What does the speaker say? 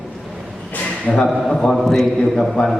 นะครับละครเพลงเกี่ยวกับวัน